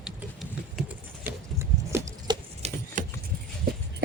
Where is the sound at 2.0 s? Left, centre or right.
Centre.